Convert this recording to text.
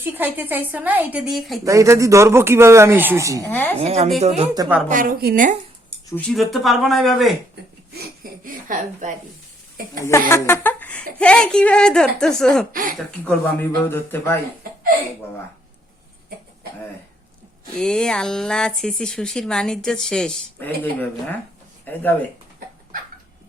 Sushi খাইতে চাইছো না, এটা দিয়ে খাইতে। তা এটা দিয়ে ধরবো কিভাবে আমি সুশি? হ্যাঁ, সেটা দেখে আমি তো ধরতে পারবো না। পারো কিনা। সুশি ধরতে পারবো না এইভাবে। আমি পারি। এই যে এইভাবে। হ্যাঁ, কিভাবে ধরতেছো? এটা কি করবো আমি এইভাবে ধরতে পাই? ও বাবা, হ্যাঁ। এ আল্লাহ, ছিসি, সুশির বাণিজ্য শেষ। এই যে এইভাবে, হ্যাঁ, এই যাবে।